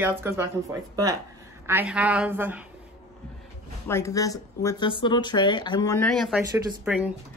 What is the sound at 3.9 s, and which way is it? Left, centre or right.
A woman's voice, centre.